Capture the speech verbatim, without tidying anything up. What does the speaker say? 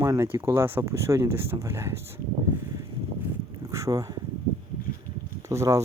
Нормально, ті колеса по сьогодні десь там валяються. Якщо то зразу.